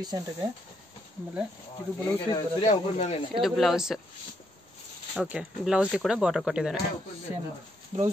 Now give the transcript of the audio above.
Recent ಇದೆ. ಆಮೇಲೆ ಇದು ಬ್ಲೌಸ್ ಪೀಸ್ ಬರುತ್ತೆ. ಇದು ಬ್ಲೌಸ್. ಓಕೆ, ಬ್ಲೌಸ್ಗೆ ಕೂಡ ಬಾರ್ಡರ್ ಕೊಟ್ಟಿದ್ದಾರೆ. Same blouse.